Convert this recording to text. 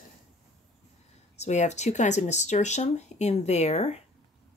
So we have two kinds of nasturtium in there.